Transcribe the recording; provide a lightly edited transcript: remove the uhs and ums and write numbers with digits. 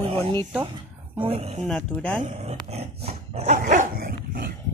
Muy bonito, muy natural.